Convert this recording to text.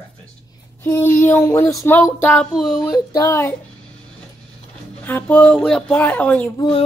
You don't want to smoke that boy with that. I put with a pot on you.